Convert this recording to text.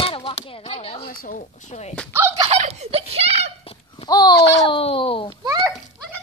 How to walk it at all. That was so short. Oh God! The cap! Oh! Mark! Look at